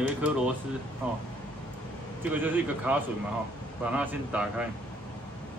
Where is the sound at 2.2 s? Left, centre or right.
Centre.